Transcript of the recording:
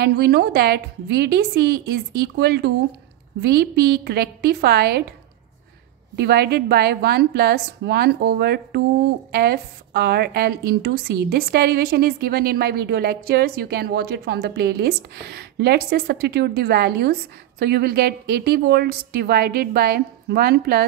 And we know that VDC is equal to V peak rectified divided by 1 plus 1 over 2 FRL into C. This derivation is given in my video lectures. You can watch it from the playlist. Let's just substitute the values. So you will get 80 volts divided by 1 plus